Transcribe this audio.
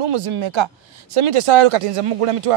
Rooms mmeka? Seminti essaawa kati nze mugula mitwalo.